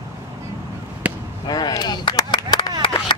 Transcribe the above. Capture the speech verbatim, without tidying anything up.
All right.